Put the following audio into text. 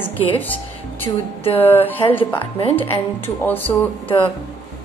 Gifts to the health department and to also the